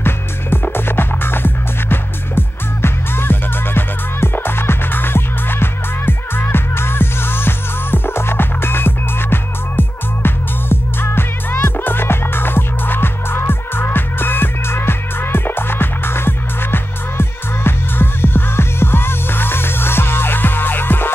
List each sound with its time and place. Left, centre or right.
0.0 s music: left